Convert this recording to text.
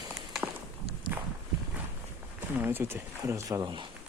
No i tutaj rozwalono.